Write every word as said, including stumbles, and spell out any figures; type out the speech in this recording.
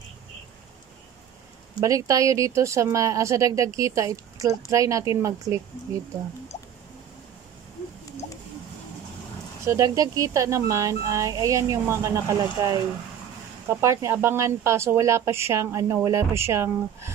Balik tayo dito sa, ma, ah, sa dagdag kita. Try natin mag-click dito. So, dagdag kita naman ay ayan yung mga nakalagay. Kapartner, abangan pa. So, wala pa siyang ano, wala pa siyang.